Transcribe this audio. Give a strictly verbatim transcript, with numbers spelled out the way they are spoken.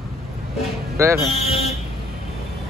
Bread है।